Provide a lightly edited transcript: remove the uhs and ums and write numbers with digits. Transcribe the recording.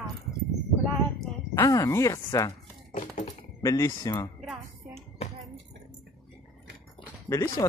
Con la R. Ah, Mirza. Bellissimo. Grazie. Bellissimo.